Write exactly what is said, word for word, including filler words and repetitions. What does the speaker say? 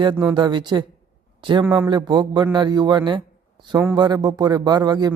નોંધાવી છે. જે મામલે ભોગ બનનાર યુવાને સોમવારે બપોરે બાર વાગ્યે.